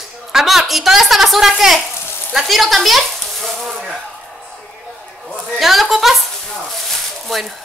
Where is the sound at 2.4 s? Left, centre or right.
Centre.